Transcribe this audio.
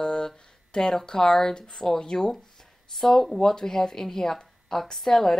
tarot card for you. So what we have in here? Accelerate.